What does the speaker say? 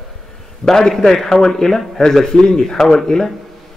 بعد كده يتحول إلى هذا ال filling يتحول إلى.